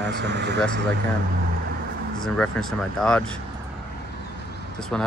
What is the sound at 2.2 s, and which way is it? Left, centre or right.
Speech, centre.